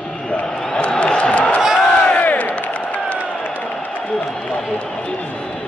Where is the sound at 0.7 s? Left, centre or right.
Left.